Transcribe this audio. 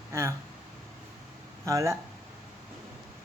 อ้าว เอาละ